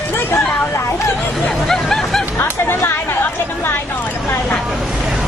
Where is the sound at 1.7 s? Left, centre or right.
Centre.